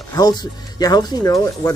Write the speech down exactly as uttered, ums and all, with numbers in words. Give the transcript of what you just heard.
Helps, yeah, helps me know whether.